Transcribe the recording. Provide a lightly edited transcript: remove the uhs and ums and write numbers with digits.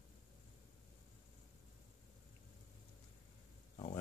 Oh,